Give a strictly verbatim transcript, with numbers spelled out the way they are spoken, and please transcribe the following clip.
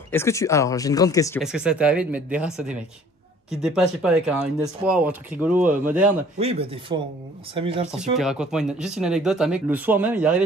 Est-ce que tu. Alors, j'ai une grande question. Est-ce que ça t'est arrivé de mettre des races à des mecs qui te dépassent, je sais pas, avec un, une S trois ou un truc rigolo euh, moderne? Oui, bah des fois on, on s'amuse un petit peu. Je t'en supplie, raconte-moi une- juste une anecdote. Un mec, le soir même, il est arrivé.